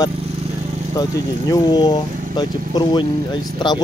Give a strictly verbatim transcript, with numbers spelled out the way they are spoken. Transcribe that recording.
ទៅជាញញួរទៅជាព្រួញអីស្ត្រា។